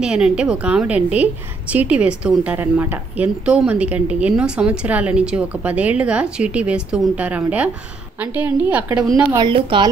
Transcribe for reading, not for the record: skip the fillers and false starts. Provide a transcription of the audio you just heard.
అని అంటే ఒక ఆవిడండి చీటీ వేస్తూ ఉంటారనమాట. ఎంతో మందికి అండి, ఎన్నో సంవత్సరాల నుంచి ఒక 10 ఏళ్ళుగా చీటీ వేస్తూ ఉంటారు ఆవిడ. అంటే అండి అక్కడ ఉన్న వాళ్ళు.